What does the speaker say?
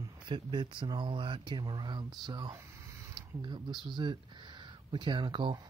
Fitbits and all that came around, so yep, this was it. Mechanical.